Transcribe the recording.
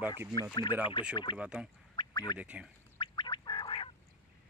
बाकी भी मैं उतनी देर आपको शो करवाता हूँ। ये देखें।